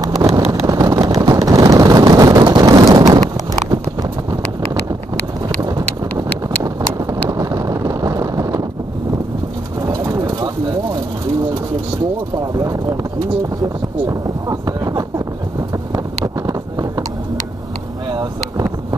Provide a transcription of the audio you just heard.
1 064 51.064. Man, that was so close.